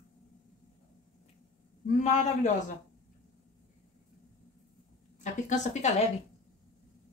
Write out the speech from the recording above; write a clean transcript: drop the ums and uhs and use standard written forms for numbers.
Maravilhosa. A picância fica leve.